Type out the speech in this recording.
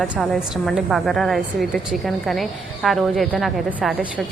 చాలా ఇష్టం అండి బగారా rice with chicken. కానీ ఆ రోజు అయితే నాకైతే సాటిస్ఫై.